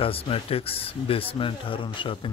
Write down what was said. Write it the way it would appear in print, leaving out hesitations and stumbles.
Cosmetics basement Haroon shopping.